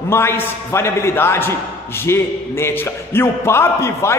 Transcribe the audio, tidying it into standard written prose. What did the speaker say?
Mais variabilidade genética. E o PAP vai